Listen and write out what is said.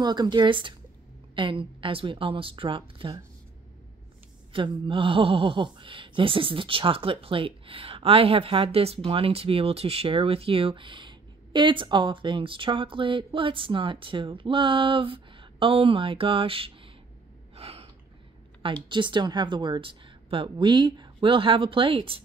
Welcome, dearest. And as we almost drop the this is the chocolate plate. I have had this wanting to be able to share with you. It's all things chocolate. What's not to love? Oh my gosh. I just don't have the words, but we will have a plate.